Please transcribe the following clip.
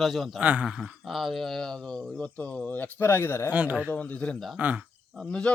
ರಾಜು ಅಂತ. ಹಾಂ ಹಾಂ ಹಾಂ ಅದು ಇವತ್ತು ಎಕ್ಸ್ಪೈರ್ ಆಗಿದ್ದಾರೆ ಯಾವುದೋ ಒಂದು ಇದರಿಂದ. ನಿಜ.